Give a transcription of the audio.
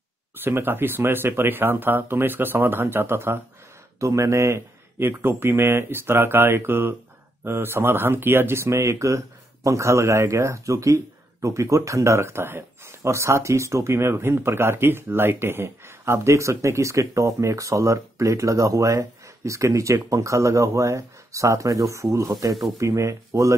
से मैं काफ़ी समय से परेशान था, तो मैं इसका समाधान चाहता था। तो मैंने एक टोपी में इस तरह का एक समाधान किया जिसमें एक पंखा लगाया गया जो कि टोपी को ठंडा रखता है, और साथ ही इस टोपी में विभिन्न प्रकार की लाइटें हैं। आप देख सकते हैं कि इसके टॉप में एक सोलर प्लेट लगा हुआ है, इसके नीचे एक पंखा लगा हुआ है, साथ में जो फूल होते हैं टोपी में वो लगे।